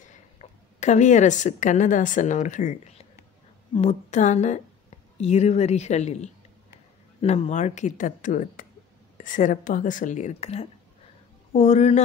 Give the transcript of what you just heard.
கவியரசு கண்ணதாசன் அவர்கள் முத்தான இருவரிகளில் நம் வாழ்க்கை தத்துவத்தை சிறப்பாக சொல்லியிருக்கிறார். ஒரு.